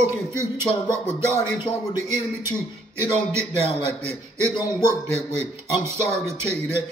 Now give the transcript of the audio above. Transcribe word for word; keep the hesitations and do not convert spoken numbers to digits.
Confused. You trying to rock with God and trying with the enemy too. It don't get down like that. It don't work that way. I'm sorry to tell you that.